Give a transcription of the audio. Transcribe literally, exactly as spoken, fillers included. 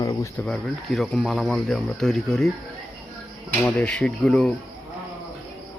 বুঝতে পারবেন কীরকম মালামাল দিয়ে আমরা তৈরি করি। আমাদের শিটগুলো।